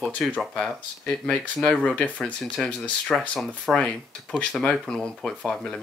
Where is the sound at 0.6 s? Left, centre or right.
Centre.